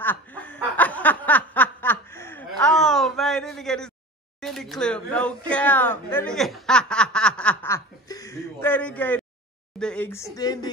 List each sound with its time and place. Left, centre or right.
0.0 s snicker: centre
4.4 s a sound: centre
5.5 s snicker: centre
9.8 s speech: centre